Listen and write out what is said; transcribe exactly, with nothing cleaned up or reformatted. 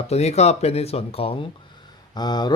ตัวนี้ก็เป็นในส่วนของ อารถ